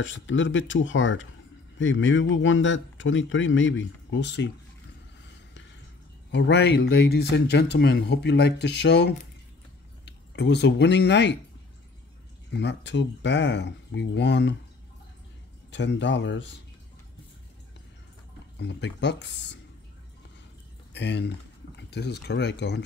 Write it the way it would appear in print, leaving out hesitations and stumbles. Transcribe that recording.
A little bit too hard. Hey, maybe we won that 23, maybe. We'll see. All right, ladies and gentlemen, hope you liked the show. It was a winning night. Not too bad. We won $10 on the big bucks. And if this is correct, 100.